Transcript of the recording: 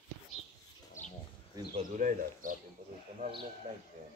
Prin pădure ai dat, da, prin pădure, că n-are loc n-ai.